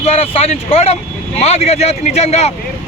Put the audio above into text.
ద్వారా సాధించుకోవడం మాదిగ జాతి నిజంగా.